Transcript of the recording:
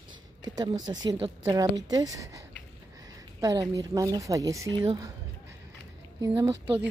Que estamos haciendo trámites para mi hermano fallecido y no hemos podido.